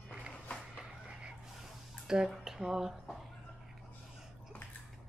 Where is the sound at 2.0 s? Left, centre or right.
Centre.